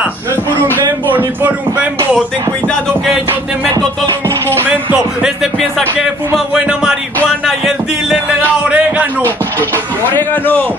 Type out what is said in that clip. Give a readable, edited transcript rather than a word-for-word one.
No es por un dembo ni por un bembo. Ten cuidado que yo te meto todo en un momento. Este piensa que fuma buena marihuana y el dealer le da orégano. ¡Orégano!